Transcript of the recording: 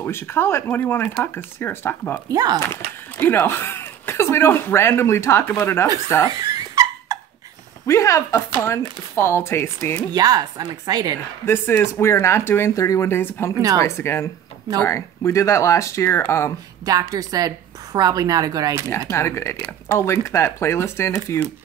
We should call it, and what do you want to hear us talk about? Yeah. You know, because we don't randomly talk about enough stuff. We have a fun fall tasting. Yes, I'm excited. We are not doing 31 Days of Pumpkin Spice again. Nope. Sorry. We did that last year. Doctor said probably not a good idea. Yeah, not a good idea. I'll link that playlist in if you